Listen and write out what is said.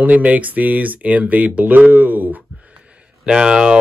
Only makes these in the blue. Now,